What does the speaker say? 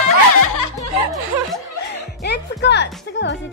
哎，这个我是。